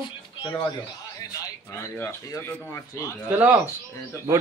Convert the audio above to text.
चलो आ जाओ। हाँ, ये तो तुम्हारा ठीक है। चलो। ये तो।